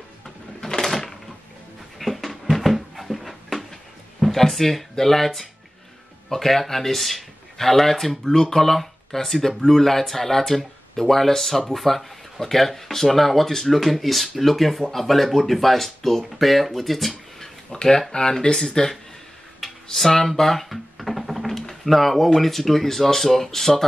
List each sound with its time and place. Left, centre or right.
0.6 s a sound: centre
2.0 s dog: centre
2.6 s a sound: centre
4.2 s speech: centre
17.7 s speech: centre
18.1 s speech: left
18.7 s speech: left
20.0 s speech: centre
20.7 s music: centre
21.8 s speech: centre